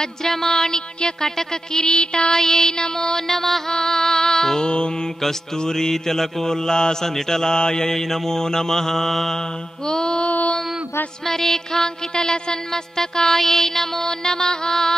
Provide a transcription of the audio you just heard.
वज्रमाणिक्यकटककिरीटायै नमो नमः। ॐ कस्तूरीतिलकोल्लासनिटलायै नमो नमः। ॐ भस्मरेखाङ्कितलसन्मस्तकायै नमो नमः।